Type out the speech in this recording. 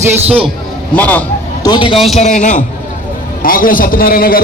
చేస్తూ మా తోటి కౌన్సిలర్ అయిన ఆకుల సత్యనారాయణ గారు.